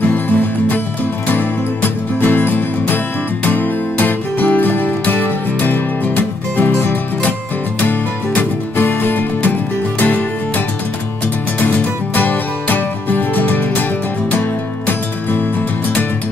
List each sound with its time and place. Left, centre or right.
0.0 s music: left
8.4 s music: left
12.2 s music: left